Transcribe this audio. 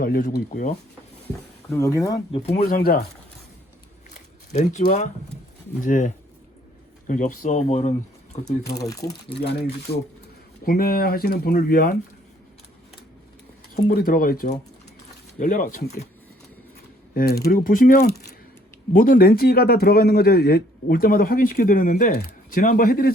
알려주고 있고요. 그리고 여기는 이제 보물상자 렌치와 이제 엽서 뭐 이런 것들이 들어가 있고, 여기 안에 이제 또 구매하시는 분을 위한 선물이 들어가 있죠. 열려라 참깨. 예, 그리고 보시면 모든 렌치가 다 들어가 있는 거 이제 올 때마다 확인시켜 드렸는데, 지난번 해드렸.